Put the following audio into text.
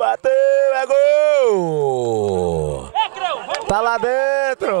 Bateu, é gol! Tá lá dentro.